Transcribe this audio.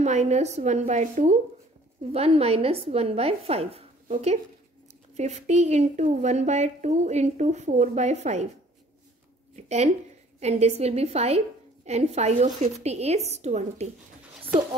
Minus 1 by 2, 1 minus 1 by 5. Okay, 50 into 1 by 2 into 4 by 5, 10, and this will be 5, and 5 of 50 is 20. So